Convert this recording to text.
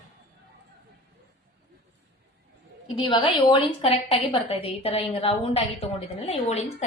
ಇದು ಇವಾಗ 7 inch correct ಆಗಿ ಬರ್ತಾ ಇದೆ. ಈ ತರ ಹಿಂಗ ರೌಂಡ್ ಆಗಿ ತಗೊಂಡಿದ್ದೀನಲ್ಲ, 7 ಇಂಚ್.